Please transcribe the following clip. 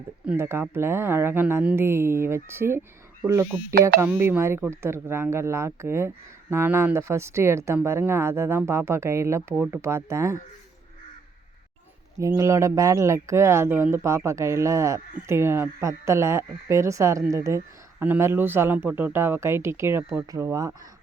இந்த காப்பில் அழகாக நந்தி வச்சு உள்ளே குட்டியாக கம்பி மாதிரி கொடுத்துருக்குறாங்க லாக்கு. நானும் அந்த ஃபஸ்ட்டு எடுத்தேன் பாருங்கள், அதை தான் பாப்பா கையில் போட்டு பார்த்தேன். எங்களோட பேட் லக்கு, அது வந்து பாப்பா கையில் பத்தலை, பெருசாக இருந்தது. அந்த மாதிரி லூஸாலாம் போட்டு விட்டா அவள் கைட்டி கீழே போட்டுருவா.